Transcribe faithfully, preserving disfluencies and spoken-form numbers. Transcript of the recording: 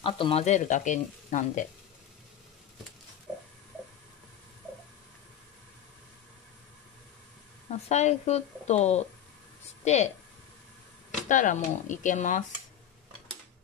あと混ぜるだけなんで。再沸騰して、したらもういけます。